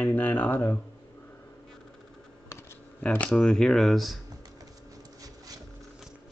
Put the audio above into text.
99 auto. Absolute Heroes.